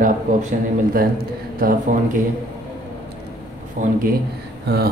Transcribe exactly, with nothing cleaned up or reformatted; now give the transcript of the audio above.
आपको ऑप्शन नहीं मिलता है तो आप फ़ोन की फ़ोन की।